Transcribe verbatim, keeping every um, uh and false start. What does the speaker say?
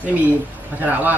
ไม่มีภาชนะว่าง